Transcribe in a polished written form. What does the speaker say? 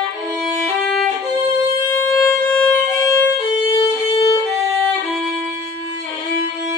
(no speech)